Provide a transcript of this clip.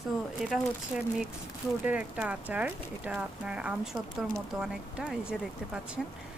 তো এটা হচ্ছে মিক্সড ফ্রুটের একটা আচার। এটা আপনার আমসত্ত্বর মতো অনেকটা, এই যে দেখতে পাচ্ছেন।